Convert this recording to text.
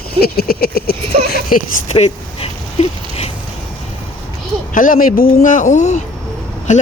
Straight. Hala, may bunga oh. Hala.